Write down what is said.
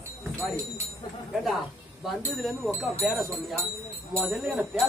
வாடி. ஏண்டா வந்ததுல இருந்து உக்கா பேரை சொன்னியா? முதல்ல என்ன பேச.